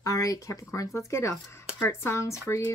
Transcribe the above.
All right, Capricorns, let's get a heart songs for you.